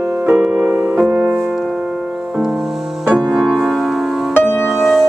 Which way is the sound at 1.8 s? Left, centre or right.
Centre.